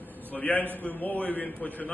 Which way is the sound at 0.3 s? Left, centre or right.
Left.